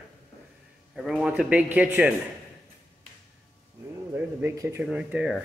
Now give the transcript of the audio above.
Everyone wants a big kitchen. Well, there's a big kitchen right there.